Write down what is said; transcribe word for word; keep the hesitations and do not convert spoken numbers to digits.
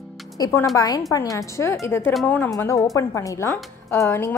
இப்போ நம்ம அயன் பண்ணியாச்சு. இதை திரும்பவும் நம்ம வந்து ஓப்பன் பண்ணிடலாம். நீங்கள்.